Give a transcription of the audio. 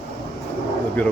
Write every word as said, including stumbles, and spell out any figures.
Dopiero.